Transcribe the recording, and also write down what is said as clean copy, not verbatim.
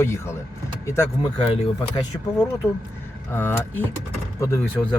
Поїхали. І так, вмикаю лівий показчик повороту і подивився, от.